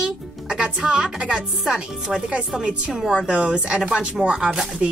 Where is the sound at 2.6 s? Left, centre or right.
Right.